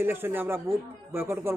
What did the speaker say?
ইলেকশনে আমরা vote boycott করব।